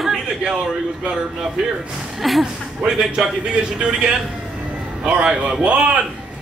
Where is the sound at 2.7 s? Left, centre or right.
Centre.